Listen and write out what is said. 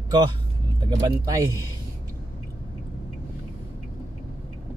Ko, tagabantay.